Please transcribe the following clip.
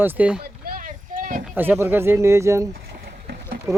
असते. अशा प्रकारचे नियोजन.